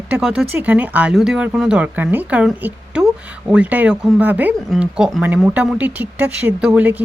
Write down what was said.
একটা কথা হচ্ছে এখানে আলু দেওয়ার কোনো দরকার নেই, কারণ একটু ওলটা এরকমভাবে মানে মোটামুটি ঠিকঠাক সেদ্ধ হলে।